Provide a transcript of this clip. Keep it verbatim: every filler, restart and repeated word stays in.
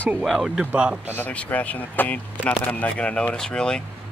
Wow, the box. Another scratch in the paint. Not that I'm not gonna notice really.